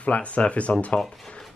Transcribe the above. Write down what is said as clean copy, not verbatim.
Flat surface on top.